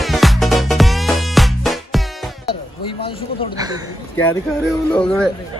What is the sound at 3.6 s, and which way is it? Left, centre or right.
Speech, centre.